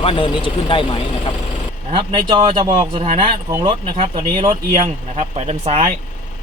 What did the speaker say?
ว่าเนินนี้จะขึ้นได้ไหมนะครับ ในจอจะบอกสถานะของรถนะครับ ตอนนี้รถเอียงนะครับ ไปด้านซ้าย